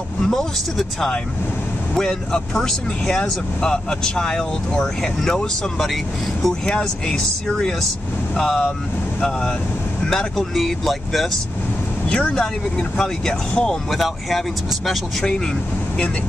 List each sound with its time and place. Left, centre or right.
0.2 s speech: centre
10.0 s speech: centre
12.1 s speech: centre
13.8 s speech: centre